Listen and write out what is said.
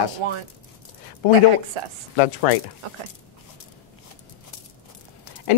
Want the But we don't excess. That's right. Okay. And